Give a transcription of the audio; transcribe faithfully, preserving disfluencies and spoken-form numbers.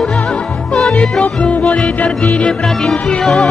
Con il profumo dei giardini e prati in fiore.